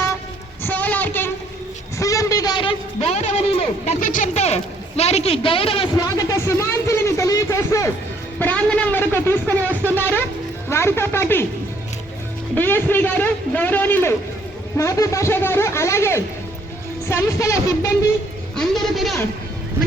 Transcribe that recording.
Solar king CMD గారు గౌరవనీయులు డబ్బిచ్చంతో వారికి గౌరవ స్వాగత సుమాంజలిని తెలియజేస్తూ ప్రాంగణం వరకు తీసుకుని వస్తున్నారు. వారితో పాటు డిఎస్పీ గారు గౌరవనీయులు మహబూబ్ బాషా గారు, అలాగే సంస్థల సిబ్బంది అందరూ కూడా.